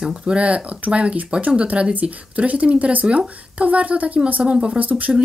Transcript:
Które odczuwają jakiś pociąg do tradycji, które się tym interesują, to warto takim osobom po prostu przybliżyć.